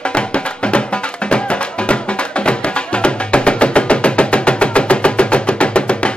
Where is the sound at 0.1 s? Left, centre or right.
Left.